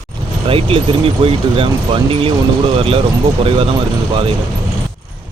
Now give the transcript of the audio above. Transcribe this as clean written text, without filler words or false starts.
ரைட்டில் திரும்பி போய்கிட்டு இருக்கிறேன். வண்டிங்களையும் ஒன்று கூட வரல, ரொம்ப குறைவாக தான் வருது இந்த பாதையில்.